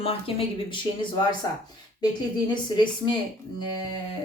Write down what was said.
Mahkeme gibi bir şeyiniz varsa, beklediğiniz resmi